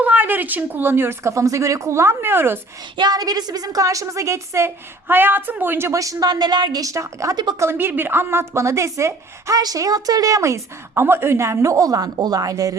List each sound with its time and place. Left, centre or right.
0.0 s a woman's voice: right
2.9 s a woman's voice: right
5.9 s a woman's voice: right
7.6 s a woman's voice: right
9.6 s a woman's voice: right